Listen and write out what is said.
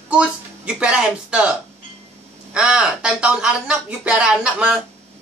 Tikus, you piara hamster. Ah, time tahun arnab, you piara arnab mah.